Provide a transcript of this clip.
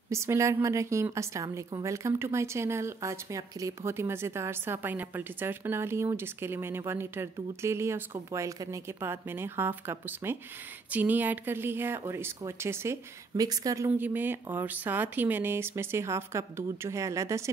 बिस्मिल्लाहिर्रहमानिर्रहीम, अस्सलाम वालेकुम, welcome to my channel. आज मैं आपके लिए बहुत ही मज़ेदार सा पाइनएप्पल डिज़र्ट बना ली हूँ, जिसके लिए मैंने 1 लीटर दूध ले लिया। उसको बॉयल करने के बाद मैंने हाफ़ कप उसमें चीनी ऐड कर ली है और इसको अच्छे से मिक्स कर लूँगी मैं। और साथ ही मैंने इसमें से हाफ़ कप दूध जो है अलग से।